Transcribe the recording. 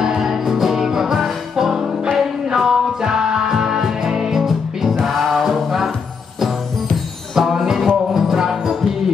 พี่ก็ฮักผมเป็นน้องใจ พี่สาวครับ ตอนนี้ผมรักพี่